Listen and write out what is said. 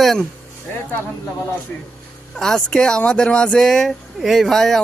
এই তো আলহামদুলিল্লাহ ভালো আছি। আজকে আমাদের মাঝে এই ভাই।